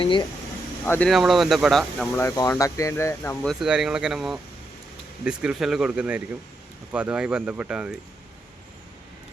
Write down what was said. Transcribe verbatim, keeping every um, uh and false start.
അതിന് നമ്മളെ ബന്ധപ്പെടാം. നമ്മളെ കോൺടാക്ട് ചെയ്യേണ്ട നമ്പേഴ്സ് കാര്യങ്ങളൊക്കെ നമ്മൾ ഡിസ്ക്രിപ്ഷനിൽ കൊടുക്കുന്നതായിരിക്കും. അപ്പോൾ അതുമായി ബന്ധപ്പെട്ടാൽ മതി.